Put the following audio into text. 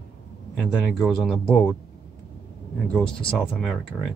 And then it goes on a boat and goes to South America, right?